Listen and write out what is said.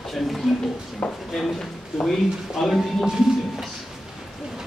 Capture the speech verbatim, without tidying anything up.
And people and the way other people do things.